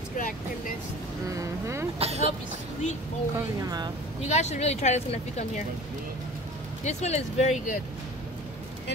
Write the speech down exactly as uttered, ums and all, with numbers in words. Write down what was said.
Extract in this Mm-hmm. to help you sleep, boy. Close your mouth. You guys should really try this one if you come here. This one is very good.